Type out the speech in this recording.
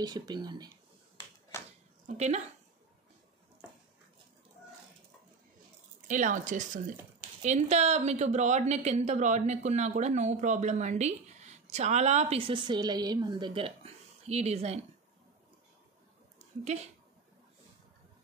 Shipping అండి. ఓకేనా? ఇలా వచ్చేస్తుంది. ఎంత మీకు బ్రాడ్ నెక్, ఎంత బ్రాడ్ నెక్ ఉన్నా కూడా నో ప్రాబ్లం అండి. చాలా పీసెస్ సేల్ అయ్యాయి మన దగ్గర ఈ డిజైన్. ఓకే.